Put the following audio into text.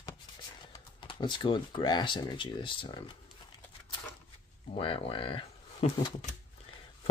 Let's go with Grass Energy this time. Wah wah.